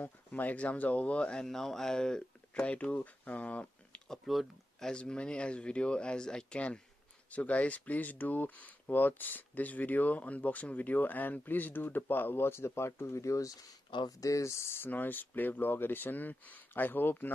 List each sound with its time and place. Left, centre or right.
0.0 s speech: left
1.4 s speech: centre
2.5 s speech: left
4.3 s speech: centre
4.7 s speech: centre; by 12.9 s left
13.0 s speech: left
14.9 s speech: left